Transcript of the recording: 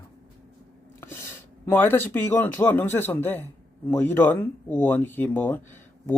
뭐 알다시피 이거는 주화 명세서인데 뭐 1원, 5원 이렇게 뭐.